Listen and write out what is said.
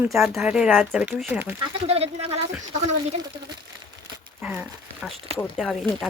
চার ধারে রাত যাবে টিউশন এখন। আজকে খুলতে হবে, যদি না ভালো আছে তখন আবার রিটার্ন করতে হবে। হ্যাঁ, আসতে করতে হবে নি।